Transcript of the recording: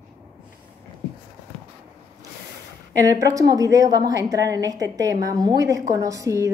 En el próximo video vamos a entrar en este tema muy desconocido.